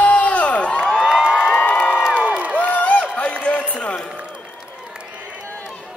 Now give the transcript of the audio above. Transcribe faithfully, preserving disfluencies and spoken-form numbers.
How you doing tonight?